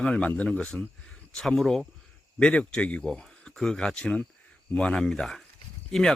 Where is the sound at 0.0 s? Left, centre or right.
Centre.